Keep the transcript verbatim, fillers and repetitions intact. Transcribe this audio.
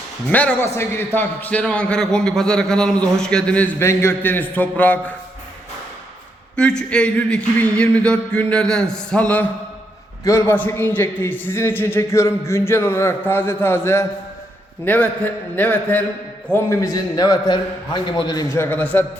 Merhaba sevgili takipçilerim, Ankara Kombi Pazarı kanalımıza hoş geldiniz. Ben Gökdeniz Toprak. üç Eylül iki bin yirmi dört günlerden Salı, Gölbaşı İncek'teyiz. Sizin için çekiyorum güncel olarak taze taze Neveterm, Neveterm kombimizin, Neveterm hangi modeliymiş arkadaşlar?